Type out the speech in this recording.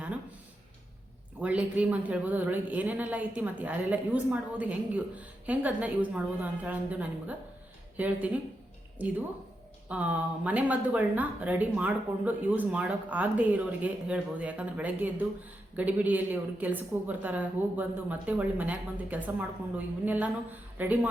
ನಾನು. ಒಳ್ಳೆ ಕ್ರೀಮ್ ಅಂತ ಹೇಳ್ಬೋದು. ಅದರೊಳಗೆ ಏನೇನೆಲ್ಲ ಐತಿ ಮತ್ತು ಯಾರೆಲ್ಲ ಯೂಸ್ ಮಾಡ್ಬೋದು, ಹೆಂಗೆ ಹೆಂಗೆ ಅದನ್ನ ಯೂಸ್ ಮಾಡ್ಬೋದು ಅಂತ ಹೇಳಂದು ನಾನು ನಿಮ್ಗೆ ಹೇಳ್ತೀನಿ. ಇದು ಮನೆ ಮದ್ದುಗಳನ್ನ ರೆಡಿ ಮಾಡಿಕೊಂಡು ಯೂಸ್ ಮಾಡೋಕೆ ಆಗದೆ ಇರೋರಿಗೆ ಹೇಳ್ಬೋದು. ಯಾಕಂದ್ರೆ ಬೆಳಗ್ಗೆ ಎದ್ದು ಗಡಿಬಿಡಿಯಲ್ಲಿ ಅವರು ಕೆಲ್ಸಕ್ಕೆ ಹೋಗಿ ಬರ್ತಾರೆ, ಹೋಗಿ ಬಂದು ಮತ್ತೆ ಹೊಳ್ಳಿ ಮನ್ಯಾಗ ಬಂದು ಕೆಲಸ ಮಾಡಿಕೊಂಡು ಇವನ್ನೆಲ್ಲಾನು ರೆಡಿ.